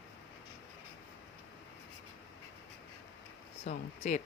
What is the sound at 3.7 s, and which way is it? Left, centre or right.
Speech, left.